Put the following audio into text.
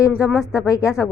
टीमचा मस्तपैकी असा.